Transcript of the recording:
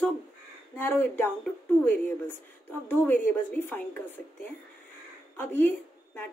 Narrow it down to two variables. तो आप दो वेरिएबल्स भी फाइंड कर सकते हैं। अब ये।